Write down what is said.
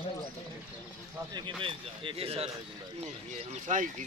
ये सर, ये हमसाई।